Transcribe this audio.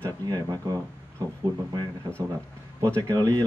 จัดยิ่งใหญ่มากก็ขอบคุณมากๆนะครับสำหรับโปรเจกต์แกลเลอรี่